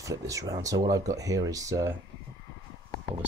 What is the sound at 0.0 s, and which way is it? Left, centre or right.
Speech, centre.